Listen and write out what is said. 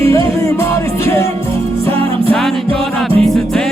Everybody say. 사람 사는 거다 비슷해.